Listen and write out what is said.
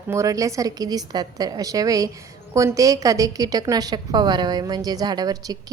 मुरडल्यासारखी दिसतात. तर अशा वेळी कोणते एखादे कीटकनाशक फवारावे म्हणजे झाडावरची.